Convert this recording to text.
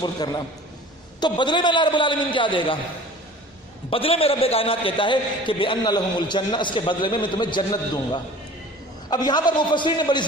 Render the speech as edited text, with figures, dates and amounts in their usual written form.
करना। तो बदले में अल्लाह रब्बुल आलमीन क्या देगा? बदले में रब कायनात कहता है कि बेअन्ना लहुमुल जन्नह, इसके बदले में मैं तुम्हें जन्नत दूंगा। अब यहां पर मुफस्सिरीन ने बड़ी